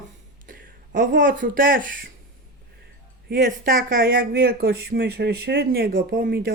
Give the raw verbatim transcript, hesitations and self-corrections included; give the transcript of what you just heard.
Owocu też jest taka jak wielkość, myślę, średniego pomidora.